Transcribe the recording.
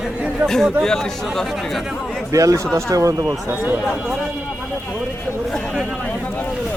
4210 টাকা। 4210 টাকা পর্যন্ত বলছে আজকে।